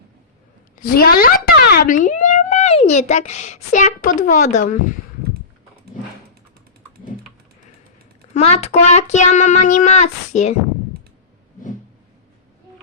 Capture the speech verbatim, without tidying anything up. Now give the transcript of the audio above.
Ja latam! Normalnie, tak jak pod wodą. Matko, jakie ja mam animacje.